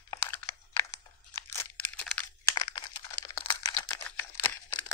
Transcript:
(no speech)